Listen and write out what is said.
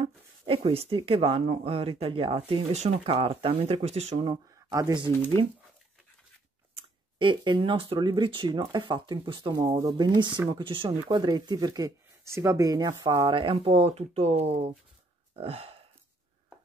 E questi che vanno ritagliati e sono carta, mentre questi sono adesivi. E il nostro libricino è fatto in questo modo. Benissimo che ci sono i quadretti perché si va bene a fare, è un po' tutto.